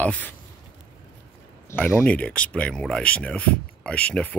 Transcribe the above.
I don't need to explain what I sniff. I sniff.